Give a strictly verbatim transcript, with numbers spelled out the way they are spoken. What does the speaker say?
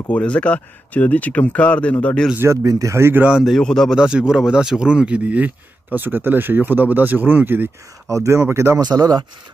کولی، ځکه چې د دې چې کوم کار دی نو دا ډېر زیات بې انتهایی ګران دی. یو خو دا به داسې ګوره به داسې غرونو کې دی، تاسو کتلی شئ، یو خو دا به داسې غرونو کې دی، او دویمه پکې دا مسله ده.